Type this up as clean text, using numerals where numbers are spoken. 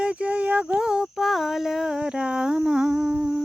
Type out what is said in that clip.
Jaya Gopala Rama.